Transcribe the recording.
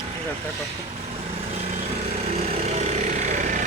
ঠিক আছে।